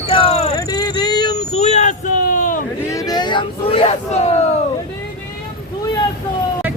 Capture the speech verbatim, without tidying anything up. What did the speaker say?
എഡിബിയും സൂയസും. എഡിബിയും സൂയസും. എഡിബിയും സൂയസും.